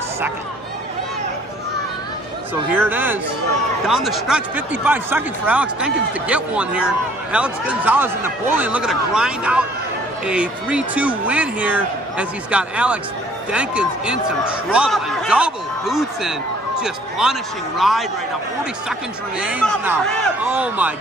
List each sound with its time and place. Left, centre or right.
2.7 s a man's voice: centre
19.4 s speech: centre